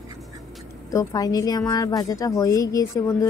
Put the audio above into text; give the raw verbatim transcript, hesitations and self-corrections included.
তো ফাইনালি আমার ভাজাটা হয়েই গিয়েছে বন্ধুরা।